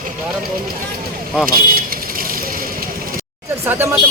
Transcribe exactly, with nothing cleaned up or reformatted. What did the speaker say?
ఆహా. సతమతం.